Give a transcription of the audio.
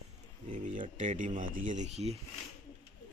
ये भैया टेडी मादी है, देखिए।